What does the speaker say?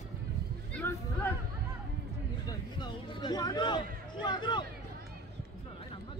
주 안으로! 주 안으로!